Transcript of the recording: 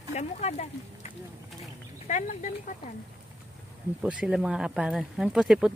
Damo ka dan. Tan, magdamo ka tan. Yan po sila mga kapara. Yan po si.